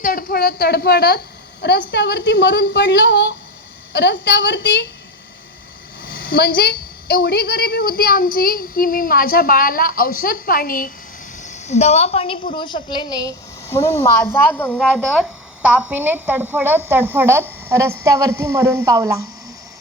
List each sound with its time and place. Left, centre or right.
0.0 s a woman's voice: left
6.2 s a woman's voice: left; by 19.1 s centre